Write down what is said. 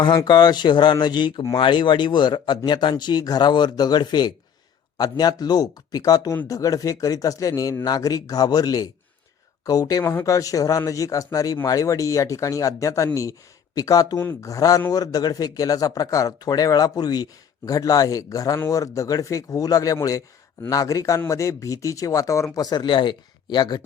महांकाळ शहरानजीक माळीवाडीवर अज्ञातांची घरावर दगडफेक. अज्ञात लोक पिकातून दगडफेक करीत असल्याने नागरिक घाबरले. कवठे महांकाळ शहरानजीक असणारी माळीवाडी या ठिकाणी अज्ञातांनी पिकातून घरांवर दगडफेक केल्याचा प्रकार थोड्या वेळापूर्वी घडला आहे. घरांवर दगडफेक होऊ लागल्यामुळे नागरिकांमध्ये भीतीचे वातावरण पसरले आहे. या घटने.